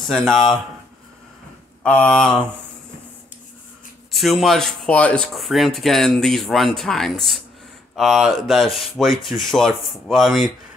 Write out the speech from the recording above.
And too much plot is crammed together in these runtimes. That's way too short. I mean,